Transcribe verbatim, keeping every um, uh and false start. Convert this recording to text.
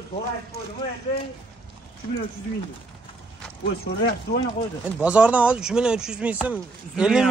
To'g'ri aytib qo'ydim endi uch million uch yuz ming deb. O'zi so'rayapti, o'yna qo'ydi. Endi bozordan hozir uch million uch yuz ming so'm ellik.